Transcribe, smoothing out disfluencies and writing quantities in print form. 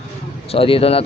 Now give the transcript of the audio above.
So dito na.